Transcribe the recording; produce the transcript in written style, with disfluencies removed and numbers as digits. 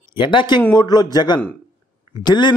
Attacking మోడ్లో జగన్. ఢిల్లీ.